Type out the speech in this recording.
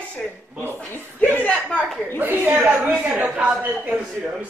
Give me that marker. You see that? Like we ain't got no college education. Let me see that. Let me